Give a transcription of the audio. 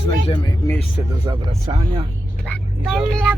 Znajdziemy miejsce do zawracania. I zawrócimy.